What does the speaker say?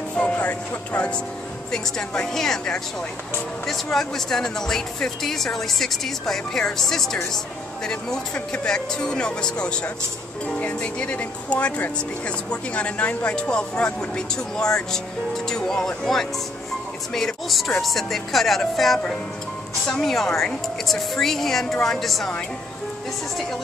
Folk art and hooked rugs, things done by hand, actually. This rug was done in the late 50s, early 60s by a pair of sisters that had moved from Quebec to Nova Scotia, and they did it in quadrants because working on a 9 by 12 rug would be too large to do all at once. It's made of wool strips that they've cut out of fabric, some yarn. It's a free hand-drawn design. This is to illustrate.